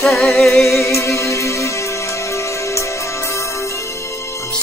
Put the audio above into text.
Day. I'm